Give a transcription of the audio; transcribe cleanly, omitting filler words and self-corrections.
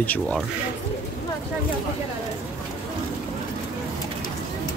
Var.